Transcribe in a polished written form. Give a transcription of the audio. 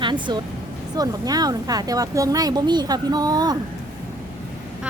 หารสดส่วนบักย่าวนึงค่ะ แต่ว่าเครื่องในบ่มีค่ะพี่น้อง